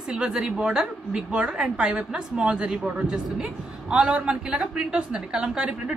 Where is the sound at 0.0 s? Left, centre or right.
Centre.